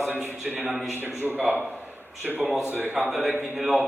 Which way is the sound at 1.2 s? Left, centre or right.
Right.